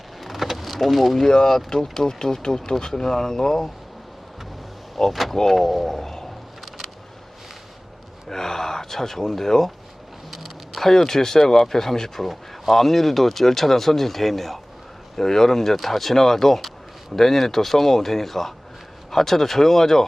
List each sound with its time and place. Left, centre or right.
0.2 s vehicle: centre
1.3 s speech: left
5.0 s speech: centre
8.3 s speech: centre
10.3 s a sound: centre
10.8 s speech: centre